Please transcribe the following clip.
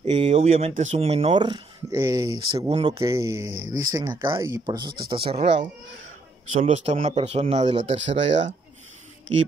Obviamente es un menor, según lo que dicen acá, y por eso es que está cerrado. Solo está una persona de la tercera edad. Y